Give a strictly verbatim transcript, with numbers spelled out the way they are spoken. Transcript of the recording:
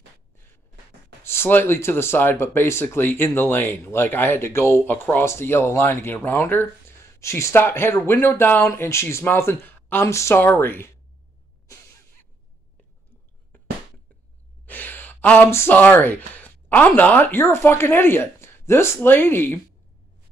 Slightly to the side, but basically in the lane. Like I had to go across the yellow line to get around her. She stopped, had her window down, and she's mouthing, "I'm sorry. I'm sorry." I'm not. You're a fucking idiot. This lady